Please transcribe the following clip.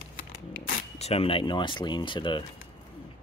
Terminate nicely into the